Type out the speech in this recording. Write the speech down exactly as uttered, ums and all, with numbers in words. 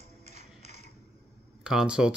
Console.